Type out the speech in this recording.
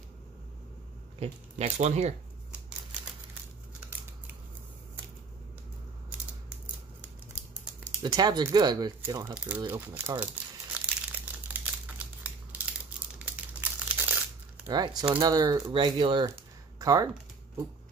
Okay, next one here. The tabs are good, but they don't have to really open the card. All right, so another regular card. Oop.